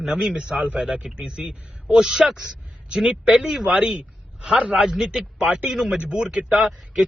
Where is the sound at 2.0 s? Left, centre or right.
Centre.